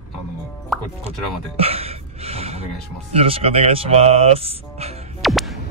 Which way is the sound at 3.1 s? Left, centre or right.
Centre.